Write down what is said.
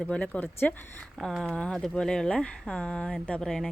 അതുപോലെ കുറച്ച് അതുപോലെയുള്ള എന്താ പറയണേ.